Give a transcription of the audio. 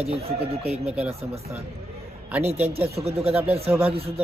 सुखदुःख एकमेकाला समजतात आणि त्यांच्या सुखदुःखात आपल्याला सहभागीसुद्धा.